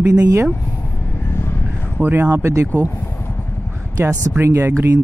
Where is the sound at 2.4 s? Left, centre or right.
Right.